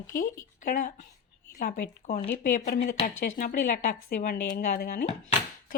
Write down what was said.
ఇక్కడ ఇలా పెట్టుకోండి. పేపర్ మీద కట్ చేసినప్పుడు ఇలా టక్స్ ఇవ్వండి, ఏం కాదు. కానీ.